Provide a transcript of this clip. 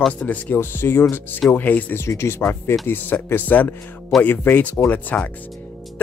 Casting the skill, Sooyoun's skill haste is reduced by 50%, but evades all attacks.